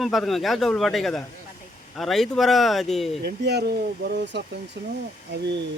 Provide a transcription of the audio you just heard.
పథకం గ్యాస్ డబ్బులు పడ్డాయి కదా. ఆ రైతు అది ఎన్టీఆర్ భరోసా పెన్షన్ అవి.